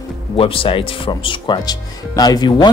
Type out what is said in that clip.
website from scratch. Now, if you want